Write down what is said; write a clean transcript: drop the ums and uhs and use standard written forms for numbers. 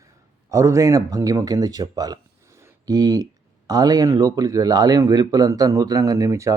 అరుదైన భంగిమ కింద చెప్పాలి. ఈ ఆలయం లోపలికి వెళ్ళి ఆలయం వెలుపలంతా నూతనంగా నిర్మించిన.